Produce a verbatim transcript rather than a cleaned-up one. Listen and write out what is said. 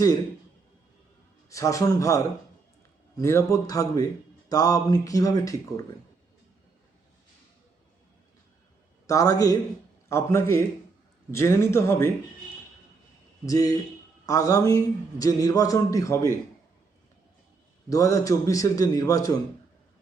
শাসনভার নিরাপদ থাকবে তা আপনি কিভাবে ঠিক করবেন? তার আগে আপনাকে জেনে নিতে হবে যে আগামী যে নির্বাচনটি হবে, দু হাজার চব্বিশের যে নির্বাচন।